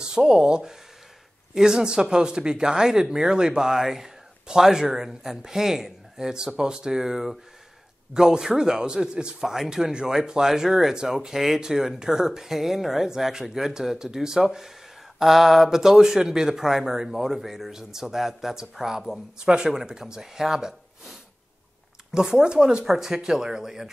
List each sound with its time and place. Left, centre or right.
0.0 s speech: centre